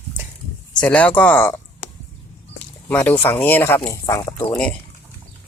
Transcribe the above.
เสร็จแล้วก็ มาดูฝั่งนี้นะครับนี่ฝั่งประตูนี่